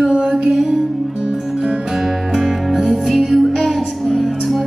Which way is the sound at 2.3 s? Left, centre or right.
Centre.